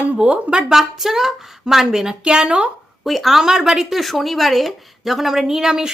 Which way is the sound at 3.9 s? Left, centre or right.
Centre.